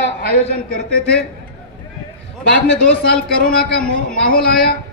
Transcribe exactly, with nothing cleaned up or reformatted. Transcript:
आयोजन करते थे। बाद में दो साल कोरोना का माहौल आया।